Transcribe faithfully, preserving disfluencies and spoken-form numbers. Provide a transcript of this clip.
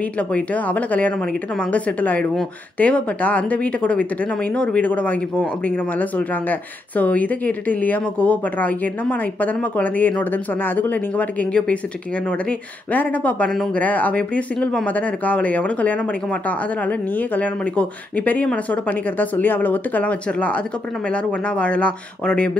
வீட்டில் போயிட்டு அவளை கல்யாணம் பண்ணிக்கிட்டு நம்ம அங்கே செட்டில் ஆகிடுவோம், தேவைப்பட்டா அந்த வீட்டை கூட விற்றுட்டு நம்ம இன்னொரு வீடு கூட வாங்கிப்போம் அப்படிங்கிற மாதிரிலாம் சொல்கிறாங்க. ஸோ இதை கேட்டுட்டு லியாமா கோவப்படுறான். என்னம்மா நான் இப்போ தானம்மா குழந்தையே என்னோடதுன்னு சொன்னேன், அதுக்குள்ளே நீங்கள் பாட்டுக்கு எங்கேயோ பேசிட்டு இருக்கீங்கன்னு உடனே வேற என்னப்பா பண்ணணுங்கிற, அவள் எப்படியும் சிங்கிள் மாமா தானே இருக்கா, அவளை எவனும் கல்யாணம் பண்ணிக்க மாட்டான், அதனால நீயே கல்யாணம் பண்ணிக்கோ, நீ பெரிய மனசோட பண்ணிக்கிறதா சொல்லி அவளை ஒத்துக்கெல்லாம் வச்சிடலாம், அதுக்கப்புறம் நம்ம எல்லாரும் ஒன்றா வாழலாம், உன்னுடைய